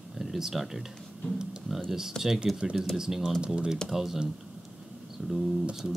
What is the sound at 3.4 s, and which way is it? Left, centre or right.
Speech, right.